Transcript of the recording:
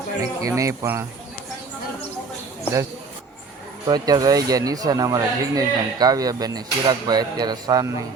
નક્કી નહીં પણ 10. તો અત્યારે આવી ગયા નિશાન અમારા જિગ્નેશભાઈ, કાવ્યાબેન ને ચિરાગભાઈ અત્યારે સાંજની.